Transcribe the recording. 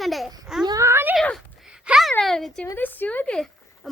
ഞാൻ. ഹലോ.